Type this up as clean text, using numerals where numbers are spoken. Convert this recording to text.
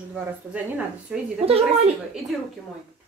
Два раза. Да, не надо, все, иди. Ну, ты же маленький. Иди руки мой.